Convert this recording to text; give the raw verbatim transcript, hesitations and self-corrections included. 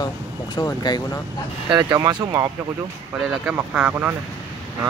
Một số hình cây của nó. Đây là chậu mai số một nha cô chú. Và đây là cái mặt hoa của nó nè. Đó.